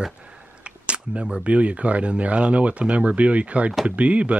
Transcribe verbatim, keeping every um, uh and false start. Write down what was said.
Memorabilia card in there. I don't know what the memorabilia card could be, but